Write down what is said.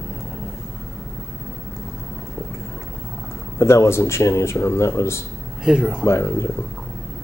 Okay. But that wasn't Channy's room, that was His room. Byron's room.